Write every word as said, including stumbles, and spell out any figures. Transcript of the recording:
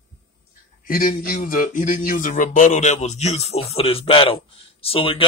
He didn't use a he didn't use a rebuttal that was useful for this battle. So it got.